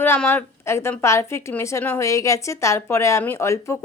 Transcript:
আমার একদম পারফেক্ট মেশানো হয়ে গেছে। তারপরে আমি অল্প